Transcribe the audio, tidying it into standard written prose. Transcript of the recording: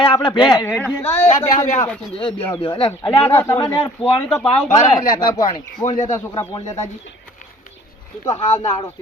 આપણે બે. લા, એ કરશનજી, એ બેહો, બેહો. એટલે અલ્યા, આ તો તમને યાર પોણી તો પાવું પડે. બરાબર લેતા પાણી. ફોન લેતા છોકરા, ફોન લેતા જી. તું તો હાલ ના આડો.